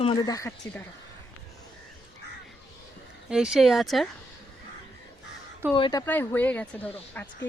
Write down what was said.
তোমাদের দেখাচ্ছি, দাঁড়াও। এই সেই আচার, তো এটা প্রায় হয়ে গেছে ধরো, আজকে।